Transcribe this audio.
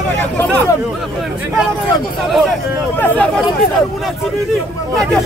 Mesye, fò nou kite nou pou n Artibonite.